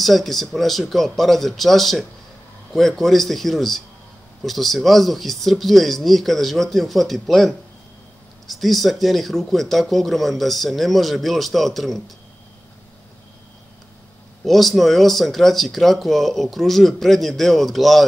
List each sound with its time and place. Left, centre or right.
0.0 s speech: centre
14.4 s speech: centre